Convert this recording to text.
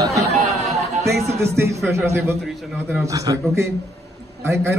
Thanks to the stage pressure, I was able to reach a note, and I was just like, okay, I